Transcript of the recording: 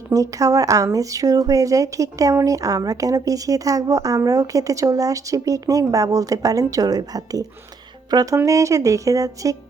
Picnic খাওয়ার আমেজ শুরু হয়ে যায়। ঠিক তেমনই আমরা কেন পিছিয়ে থাকবো, আমরাও খেতে চলে আসছি পিকনিক বা বলতে পারেন চড়ুই ভাতি। প্রথম দিন এসে দেখে যাচ্ছি।